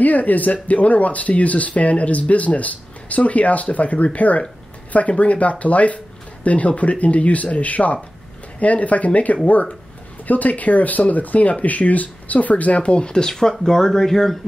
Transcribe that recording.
The idea is that the owner wants to use this fan at his business, so he asked if I could repair it. If I can bring it back to life, then he'll put it into use at his shop. And if I can make it work, he'll take care of some of the cleanup issues. So for example, this front guard right here,